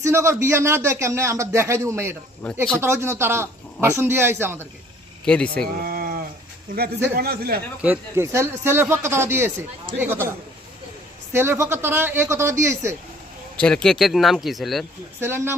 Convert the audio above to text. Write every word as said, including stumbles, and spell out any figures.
শ্রীনগর বিয়া না দেয় কেমনে আমরা দেখাই দিব মেয়েটার। মানে এই কথাটার জন্য তারা ভাষণ দিয়ে আইছে আমাদেরকে। কে দিছে এগুলো? কে কে? ছেলে- ছেলের পক্ষে তারা দিয়েছে এই কথাটা, ছেলের পক্ষে তারা এই কথাটা দিয়েছে। ছেলে কে কে নাম কি ছেলের? ছেলের নাম।